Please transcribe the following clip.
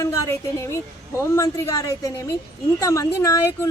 గారైతేనేమి, హోంమంత్రి గారైతేనేమి, ఇంతమంది నాయకులు.